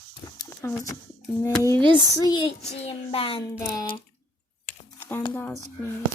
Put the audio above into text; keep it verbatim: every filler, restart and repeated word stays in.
Azıcık meyve suyu içeyim ben de. Ben de azıcık meyve.